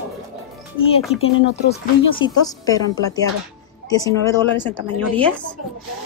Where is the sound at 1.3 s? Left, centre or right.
Left.